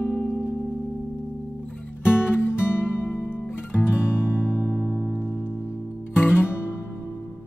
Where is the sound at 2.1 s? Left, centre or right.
Left.